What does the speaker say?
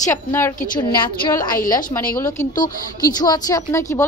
আপনার কিছু natural eyelash, মানে এগুলো কিন্তু কিছু আছে আপনার কি বলে।